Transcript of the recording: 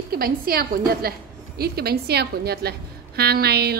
Cái bánh xe của Nhật này, ít cái bánh xe của Nhật này. Hàng này.